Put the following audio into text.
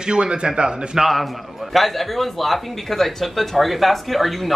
If you win the 10,000, if not, I'm not. Guys, everyone's laughing because I took the Target basket. Are you not?